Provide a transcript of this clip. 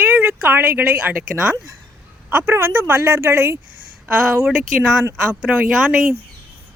7 காளைகளை அடக்கினான். அப்புறம் வந்து மல்லர்களை ஒடுக்கினான். அப்புறம் யானை.